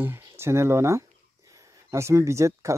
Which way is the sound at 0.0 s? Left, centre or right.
Right.